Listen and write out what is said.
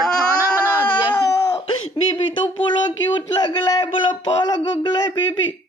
खाना बना दिया। बीबी तो बड़ा क्यूट लग रहा है, बड़ा पाला गगला है बीबी।